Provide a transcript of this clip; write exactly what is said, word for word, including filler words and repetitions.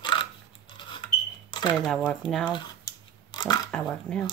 It says I work now. Oh, I work now.